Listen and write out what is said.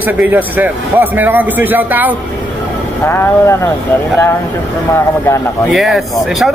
Sa video si Sir. Boss, meron kang gusto i-shout out? Ah, wala naman, sir. Yun lang siyempre mga kamag-anak ko. Yes. Shout